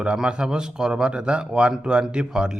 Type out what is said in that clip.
আমাৰ চাপ'জ ক'ৰবাত এটা 120 ভল্ট।